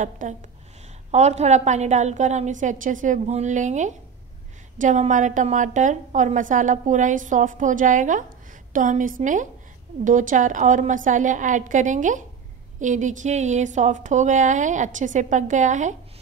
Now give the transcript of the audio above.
तब तक। और थोड़ा पानी डालकर हम इसे अच्छे से भून लेंगे। जब हमारा टमाटर और मसाला पूरा ही सॉफ्ट हो जाएगा तो हम इसमें 2-4 और मसाले ऐड करेंगे। ये देखिए, ये सॉफ्ट हो गया है, अच्छे से पक गया है।